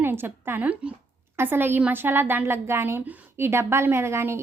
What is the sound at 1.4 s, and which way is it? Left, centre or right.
A woman's voice, right.